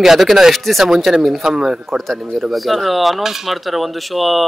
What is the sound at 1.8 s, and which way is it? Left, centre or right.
Speech, centre.